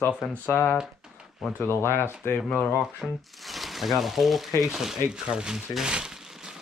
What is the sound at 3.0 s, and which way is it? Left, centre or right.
Speech, centre.